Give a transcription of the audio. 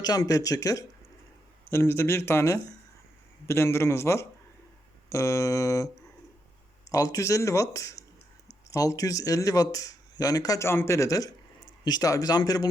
Amper çeker? Elimizde bir tane blenderımız var. 650 watt. 650 watt yani kaç amper eder? İşte biz amperi.